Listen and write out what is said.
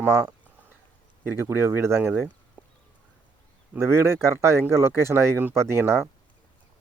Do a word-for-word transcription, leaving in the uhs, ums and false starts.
இருக்கக்கூடிய வீடு தாங்க இது. இந்த வீடு கரெக்டாக எங்கே லொக்கேஷன் ஆகிருக்குன்னு பார்த்தீங்கன்னா.